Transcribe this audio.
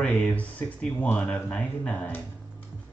Braves, 61 of 99.